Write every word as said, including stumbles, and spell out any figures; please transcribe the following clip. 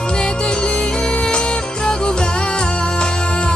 Неделим кръговрат.